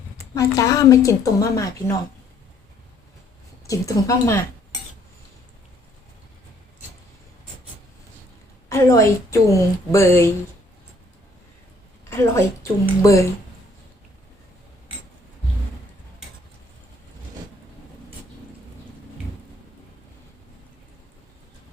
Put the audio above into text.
มาจ้า มากินต้มมาม่าพี่น้อง กินต้มมาม่า อร่อยจุงเบย อร่อยจุงเบย